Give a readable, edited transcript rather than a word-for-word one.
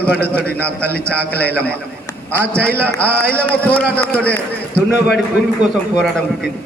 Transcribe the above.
బండతోటి నా తల్లి చాకలి ఐలమ్మ. ఆ ఐలమ్మ పోరాటంతో దున్నవాడి భూమి కోసం పోరాటం పుట్టింది.